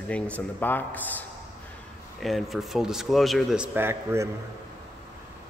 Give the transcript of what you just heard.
Dings in the box. And for full disclosure, this back rim